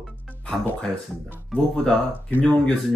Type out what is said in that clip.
반복하였습니다. 무엇보다 김용훈 교수님.